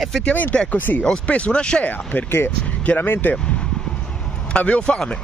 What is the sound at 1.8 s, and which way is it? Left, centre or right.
Speech, left.